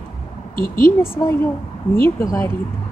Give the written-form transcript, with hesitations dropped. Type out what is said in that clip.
И имя свое не говорит.